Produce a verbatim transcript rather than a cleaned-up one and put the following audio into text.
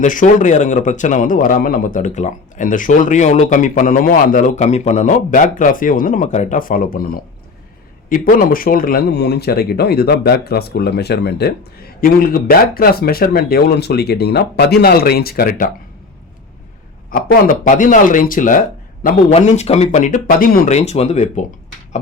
இந்த ஷோல்டர் இறங்குற பிரச்சனை வந்து வராமல் நம்ம தடுக்கலாம். இந்த ஷோல்டரையும் எவ்வளோ கம்மி பண்ணணுமோ அந்த அளவுக்கு கம்மி பண்ணணும். பேக் கிராஸையும் வந்து நம்ம கரெக்டாக ஃபாலோ பண்ணணும். இப்போ நம்ம ஷோல்டர்லேருந்து மூணு இன்ச் இறக்கிட்டோம். இதுதான் பேக் கிராஸ்க்குள்ள மெஷர்மெண்ட்டு. இவங்களுக்கு back cross measurement எவ்வளோன்னு சொல்லி கேட்டிங்கன்னா பதினாலரை இன்ச் கரெக்டாக. அப்போ அந்த பதினாலு இன்ச்சில் நம்ம ஒன் இன்ச் கம்மி பண்ணிவிட்டு பதிமூணு இன்ச் வந்து வைப்போம்.